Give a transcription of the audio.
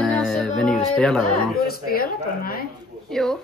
Vinylspelare. Går det att spela på den? Nej. Jo.